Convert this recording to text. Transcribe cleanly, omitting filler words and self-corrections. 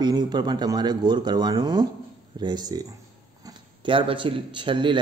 પીની ઉપર પણ તમારે ગોર કરવાનું રહેશે. ત્યાર પછી છેલ્લી.